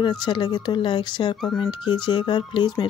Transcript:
अच्छा लगे तो like share comment कीजिएगा और प्लीज़ मेरे।